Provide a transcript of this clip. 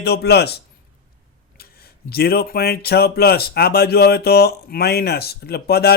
તો plus, 0.6 plus, આ બાજુ આવે તો માઇનસ, એટલે પદાર્થ.